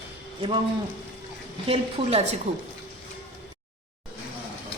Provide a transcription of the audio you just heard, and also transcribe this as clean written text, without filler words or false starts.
এবং হেল্পফুল আছে খুব।